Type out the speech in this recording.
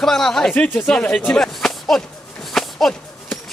Baan ahay. Sii jeesaa la xijina. Od od.